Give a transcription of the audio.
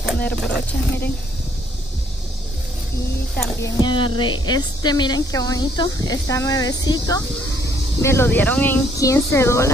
Poner brochas, miren. Y también me agarré este, miren qué bonito, está nuevecito. Me lo dieron en $15.